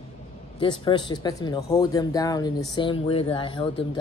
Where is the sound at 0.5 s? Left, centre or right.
Centre.